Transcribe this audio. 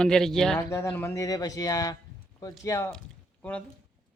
મંદિરે ગયા. નાગદાદાના મંદિરે. પછી આ ક્યાં કોણ હતું?